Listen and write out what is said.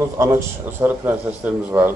Anaç sarı prenseslerimiz vardı.